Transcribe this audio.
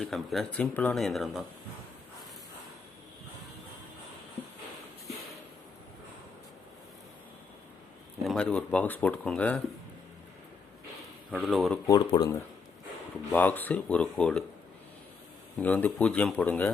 காமிக்கிறேன். சிம்பிளான எந்திரம் தான். இந்த மாதிரி ஒரு பாக்ஸ் போட்டுக்கோங்க. நடுவில் ஒரு கோடு போடுங்க. ஒரு பாக்ஸு ஒரு கோடு. இங்கே வந்து 0 போடுங்க.